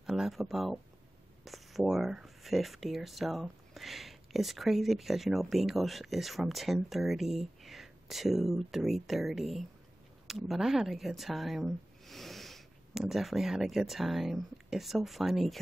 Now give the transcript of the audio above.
I left about 4:50 or so. It's crazy because, you know, bingo is from 10:30 to 3:30. But I had a good time. I definitely had a good time. It's so funny.